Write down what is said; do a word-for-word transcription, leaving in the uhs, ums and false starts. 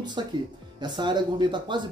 Isso aqui. Essa área gourmet está quase